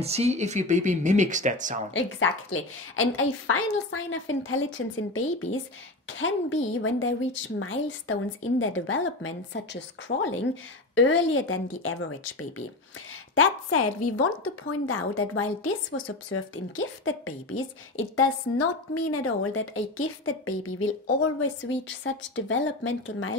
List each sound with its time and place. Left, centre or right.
0.0 s speech: right
2.0 s a woman's voice: left
18.1 s a woman's voice: left